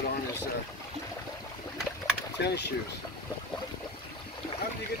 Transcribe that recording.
On his tennis shoes. How did you get